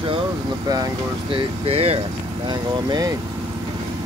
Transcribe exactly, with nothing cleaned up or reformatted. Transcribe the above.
Shows in the Bangor State Fair, Bangor, Maine.